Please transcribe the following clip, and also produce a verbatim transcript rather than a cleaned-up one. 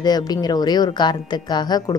அப்படிங்கிற ஒரே ஒரு காரணத்துக்காக.